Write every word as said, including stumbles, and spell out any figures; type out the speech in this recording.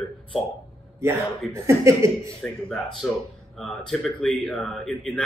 Falling. Yeah. A lot of people think of, think of that. So uh, typically uh, in, in that.